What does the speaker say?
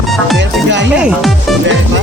Meron pa biyahe. Eh.